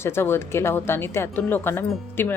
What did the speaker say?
वध केला होता आणि त्यातून लोकांना मुक्ती मिळाली.